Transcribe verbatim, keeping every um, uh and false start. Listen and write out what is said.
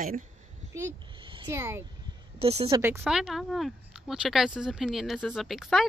Big slide. This is a big slide? I don't know. What's your guys' opinion? Is this a big slide?